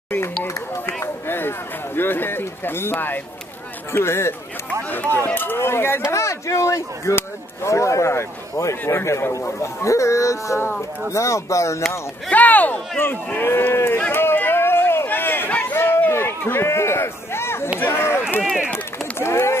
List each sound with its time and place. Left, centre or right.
1.0 s a sound: left
2.0 s a man's voice: left
4.8 s speech: left
6.1 s a man's voice: left
12.3 s speech: left
15.7 s a sound: left
17.7 s run: left